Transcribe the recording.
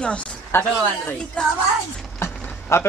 Apeu avant, rei. Apeu.